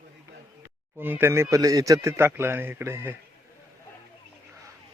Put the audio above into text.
पण त्यांनी पहिले याच्यात ते टाकलं आणि इकडे हे.